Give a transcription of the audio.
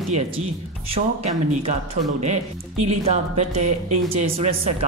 တရက်ကြီး Shaw Company ကထုတ်လုပ်တဲ့ Elita Battle Angel ဆိုတဲ့စက်က